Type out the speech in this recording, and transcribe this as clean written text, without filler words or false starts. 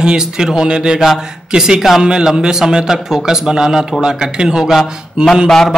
नहीं स्थिर होने देगा। किसी काम में लंबे समय तक फोकस बनाना थोड़ा कठिन होगा। मन बार